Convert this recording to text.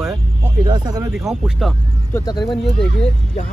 है। और इधर से अगर मैं दिखाऊँ पुश्ता तो तकरीबन ये देखिए यहाँ।